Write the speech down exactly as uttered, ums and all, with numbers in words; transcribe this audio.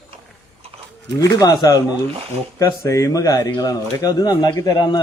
വീട് പാസ്സാകുന്നതും ഒക്കെ സെയിം കാര്യങ്ങളാണ്. അവരൊക്കെ അത് നന്നാക്കി തരാന്ന്.